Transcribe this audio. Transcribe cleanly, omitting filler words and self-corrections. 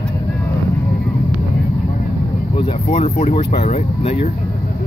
What was that, 440 horsepower, right? In that year?